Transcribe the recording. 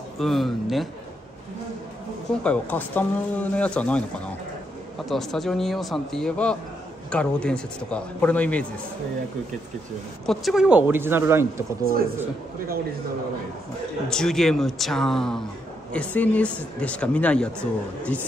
うんね。今回はカスタムのやつはないのかな。あとはスタジオ243って言えば餓狼伝説とか、これのイメージです。予約受付中。こっちが要はオリジナルラインってことですね。これがオリジナルラインです。ジュゲムちゃん。 SNS でしか見ないやつを実